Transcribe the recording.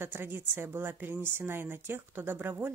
Традиция была перенесена и на тех, кто добровольно.